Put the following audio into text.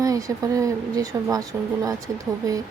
এসে পরে যেসব বাসনগুলো আছে ধোবে।